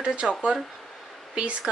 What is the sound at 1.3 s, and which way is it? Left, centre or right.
Speech, right.